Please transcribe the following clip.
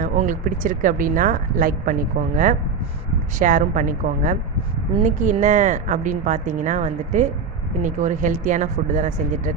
உங்களுக்கு பிடிச்சிருக்கு அப்படின்னா லைக் பண்ணிக்கோங்க, ஷேரும் பண்ணிக்கோங்க. இன்றைக்கி என்ன அப்படின்னு பார்த்தீங்கன்னா வந்துட்டு இன்றைக்கி ஒரு ஹெல்த்தியான ஃபுட்டு தான் நான் செஞ்சிட்ருக்கேன்.